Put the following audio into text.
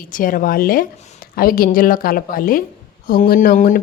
ఇచ్చారు వాళ్ళే. అవి గింజల్లో కలపాలి. ఒంగుని ఒంగుని.